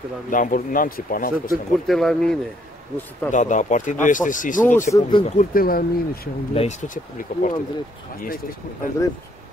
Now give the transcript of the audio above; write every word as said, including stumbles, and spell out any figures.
Dar am vorbit, n-am țipat, n-am Sunt în curte la mine. Nu sunt Da, da, partidul este instituție publică. Nu, sunt În curte la mine și am drept. Dar instituție publică, partidul. Nu am drept. Asta este Am drept.